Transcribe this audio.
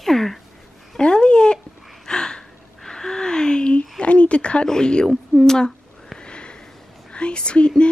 Here, Elliot. Hi. I need to cuddle you. Mwah. Hi, sweetness.